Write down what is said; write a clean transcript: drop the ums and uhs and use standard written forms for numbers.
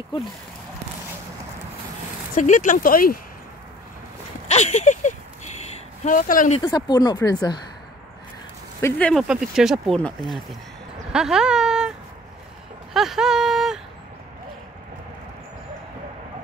Likod. Saglit lang to, oy. Hawak ka lang dito sa puno, friends, ah. Pwede tayo magpa-picture sa puno. Tingnan natin. Haha! Haha!